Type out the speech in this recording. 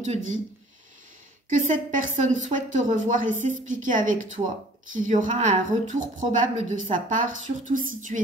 Te dit que cette personne souhaite te revoir et s'expliquer avec toi, qu'il y aura un retour probable de sa part, surtout si tu es